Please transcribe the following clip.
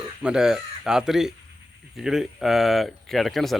മറ്റേ രാത്രി കിളി കിടക്കുന്ന സ്ഥലം.